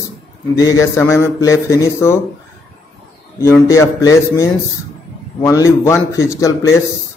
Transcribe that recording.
दिए गए समय में प्ले फिनिश हो। Unity of place means only one physical place.